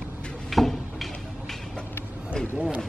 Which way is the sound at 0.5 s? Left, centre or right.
Centre.